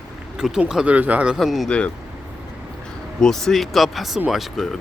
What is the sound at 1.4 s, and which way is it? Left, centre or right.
Speech, centre.